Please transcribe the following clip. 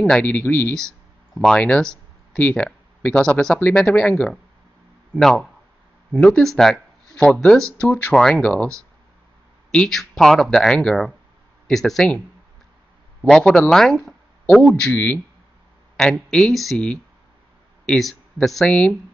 90 degrees minus theta because of the supplementary angle. Now, notice that for these two triangles, each part of the angle is the same, while for the length OG and AC is the same.